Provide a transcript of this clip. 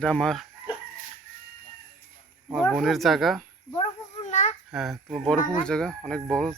এটা আমার বোনের জায়গা। বড় পুকুর না? হ্যাঁ, তোমার বড় পুকুর জায়গা, অনেক বড়।